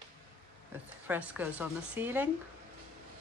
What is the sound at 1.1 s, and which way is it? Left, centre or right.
Speech, centre.